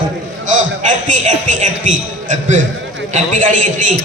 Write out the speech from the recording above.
हा. Happy happy happy. Happy. Happy गाडी घेतली.